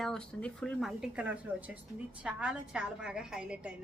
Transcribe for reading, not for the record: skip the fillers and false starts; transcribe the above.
వస్తుంది, full multi కలర్స్లో వచ్చేస్తుంది. చాలా చాలా బాగా హైలైట్ అయింది.